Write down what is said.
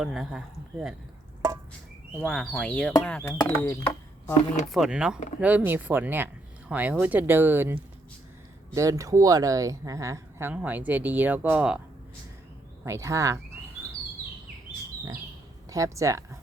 นะคะเพื่อน เพราะว่าหอยเยอะมากกลางคืน พอมีฝนเนาะเริ่มมีฝนเนี่ย หอยเขาจะเดิน เดินทั่วเลยนะคะ ทั้งหอยเจดีแล้วก็ หอยทาก นะแทบจะ